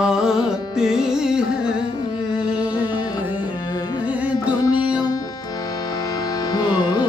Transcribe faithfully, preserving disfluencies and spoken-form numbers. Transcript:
आती है दुनिया। हो।